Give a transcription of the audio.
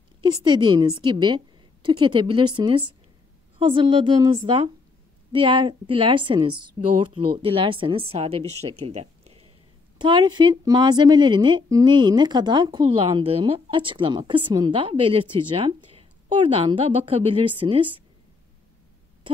İstediğiniz gibi tüketebilirsiniz. Hazırladığınızda dilerseniz yoğurtlu, dilerseniz sade bir şekilde. Tarifin malzemelerini neyi ne kadar kullandığımı açıklama kısmında belirteceğim. Oradan da bakabilirsiniz.